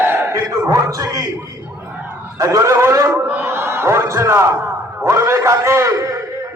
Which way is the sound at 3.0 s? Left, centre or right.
Right.